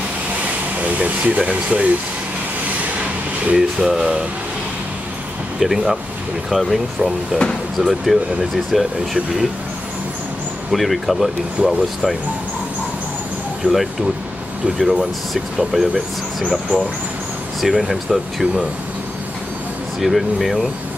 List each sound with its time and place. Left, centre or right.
0.7 s speech: right
3.5 s speech: centre
5.6 s speech: centre
10.7 s speech: centre
13.6 s speech: right
14.8 s speech: centre
20.0 s speech: centre